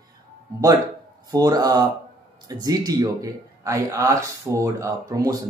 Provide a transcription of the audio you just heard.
But for GT, okay, I asked for a promotion.